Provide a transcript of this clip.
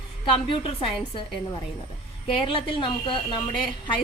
Computer science എന്ന് പറയുന്നത്. കേരളത്തിൽ നമുക്ക് നമ്മുടെ ഹൈ